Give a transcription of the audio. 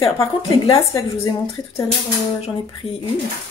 Par contre, les glaces là que je vous ai montré tout à l'heure, j'en ai pris une.